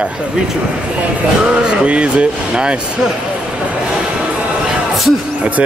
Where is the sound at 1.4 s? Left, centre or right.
Right.